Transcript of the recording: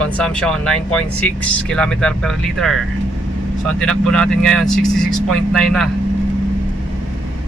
Consumption 9.6 km per liter. So ang tinakbo natin ngayon 66.9 na.